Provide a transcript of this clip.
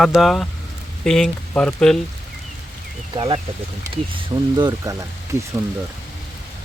সাদা, pink, purple. এই কালারটা দেখুন কি সুন্দর কালার, কি সুন্দর।